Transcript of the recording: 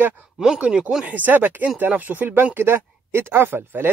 ممكن يكون حسابك انت نفسه في البنك ده اتقفل. فلا.